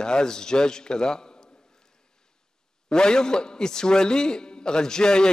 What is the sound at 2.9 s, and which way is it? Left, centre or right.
A man's voice, centre.